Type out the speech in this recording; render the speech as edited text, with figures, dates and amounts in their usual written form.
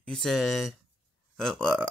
You said,